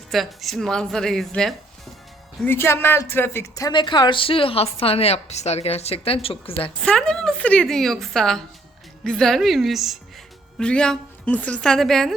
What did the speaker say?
Şimdi manzarayı izle. Mükemmel trafik. Teme karşı hastane yapmışlar gerçekten çok güzel. Sen de mi mısır yedin yoksa? Güzel miymiş? Rüya, mısırı sen de beğendin.